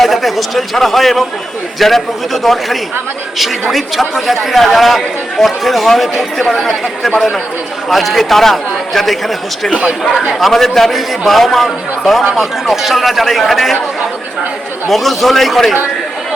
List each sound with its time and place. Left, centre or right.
0.0 s a man's voice: centre
6.5 s speech: centre
7.9 s a man's voice: centre
10.4 s a man's voice: centre
14.8 s a man's voice: centre